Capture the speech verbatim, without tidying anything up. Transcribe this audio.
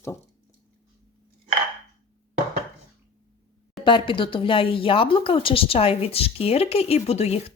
Тепер підготовляю яблука, очищаю від шкірки і буду їх